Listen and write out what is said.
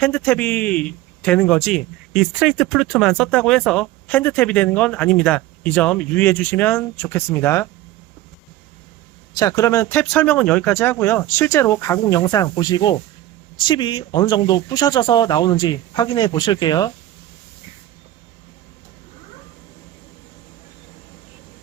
Hand tap이 되는 거지 이 straight flute만 썼다고 해서 hand tap이 되는 건 아닙니다. 이 점 유의해 주시면 좋겠습니다. 자, 그러면 tap 설명은 여기까지 하고요. 실제로 가공 영상 보시고 칩이 어느 정도 부셔져서 나오는지 확인해 보실게요.